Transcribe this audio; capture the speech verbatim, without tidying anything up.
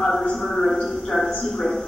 Mother's murder a deep, dark secret.